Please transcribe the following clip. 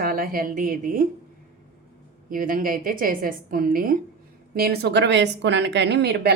చాలా హెల్దీ ఇది. ఈ విధంగా అయితే చేసేసుకోండి. నేను షుగర్ వేసుకున్నాను, కానీ మీరు.